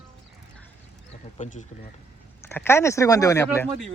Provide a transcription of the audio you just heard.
25 kilometre. काय नाही, श्रीगोंदेवानी आपल्या.